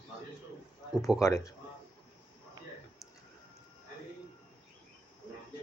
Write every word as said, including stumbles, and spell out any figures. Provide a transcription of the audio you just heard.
উপকারের।